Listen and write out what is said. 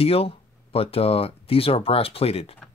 Steel, but these are brass plated.